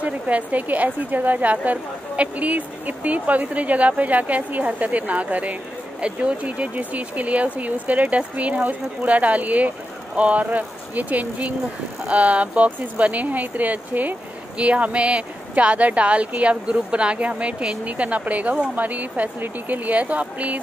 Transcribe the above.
Request है कि ऐसी जगह जाकर एटलीस्ट इतनी पवित्र जगह पे जाकर ऐसी हरकतें ना करें। जो चीज़ें जिस चीज़ के लिए उसे यूज़ करें। डस्टबिन है उसमें कूड़ा डालिए। और ये चेंजिंग बॉक्सेस बने हैं इतने अच्छे कि हमें चादर डाल के या ग्रुप बना के हमें चेंज नहीं करना पड़ेगा, वो हमारी फैसिलिटी के लिए है। तो आप प्लीज़।